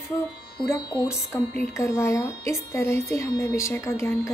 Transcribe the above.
पूरा course complete करवाया। इस तरह से हमें विषय का ज्ञान।